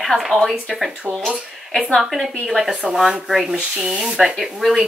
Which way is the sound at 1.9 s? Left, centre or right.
Centre.